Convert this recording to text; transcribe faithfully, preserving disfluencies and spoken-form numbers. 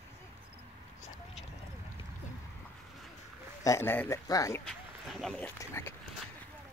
Ne, ne, ne, várj, nem érti meg.